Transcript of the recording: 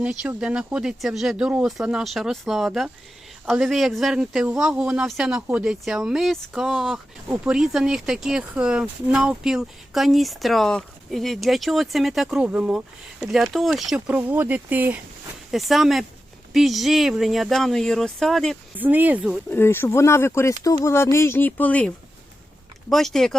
Ничок, де знаходиться вже доросла наша розсада. Але ви як звернете увагу, вона вся знаходиться в мисках, у порізаних таких навпіл каністрах. І для чого це ми так робимо? Для того, щоб проводити саме підживлення даної розсади знизу, щоб вона використовувала нижній полив. Бачите, яка